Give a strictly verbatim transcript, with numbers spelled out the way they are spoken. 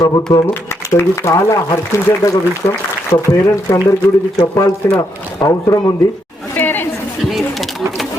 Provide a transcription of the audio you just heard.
ప్రభుత్వము. సో ఇది చాలా హర్షించదగ్గ విషయం. సో పేరెంట్స్ అందరికీ కూడా ఇది చెప్పాల్సిన అవసరం ఉంది. పేరెంట్స్.